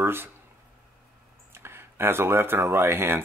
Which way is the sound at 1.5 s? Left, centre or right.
Right.